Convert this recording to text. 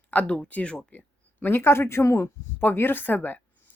Аду, цій жопі. Мені кажуть, чому? Повір в себе.